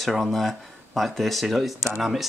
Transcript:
On there like this. It's dynamic.